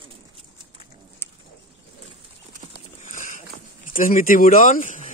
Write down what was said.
Este es mi tiburón.